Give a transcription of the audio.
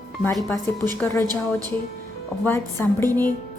મારી પાસે પુષ્કળ રજાઓ છે. અવાજ સાંભળીને.